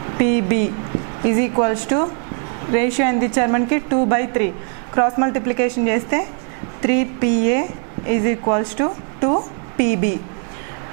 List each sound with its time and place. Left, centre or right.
0.2 s a woman's voice: centre